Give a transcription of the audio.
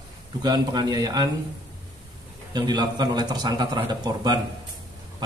Dugaan penganiayaan yang dilakukan oleh tersangka terhadap korban.